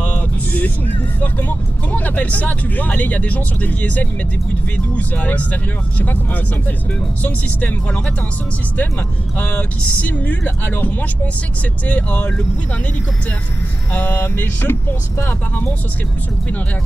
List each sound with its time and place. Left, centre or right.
0.0 s music: left
1.2 s speech: left
9.4 s speech: left
13.9 s speech: left